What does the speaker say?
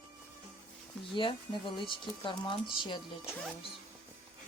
Є невеличкий карман ще для чогось.